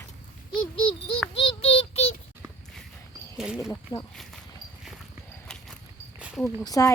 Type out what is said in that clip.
เห็นอยู่แล้วเนาะ อุ้มลูกชาย